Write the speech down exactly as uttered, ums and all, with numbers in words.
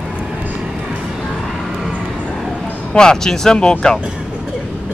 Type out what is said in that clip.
哇，景深无够。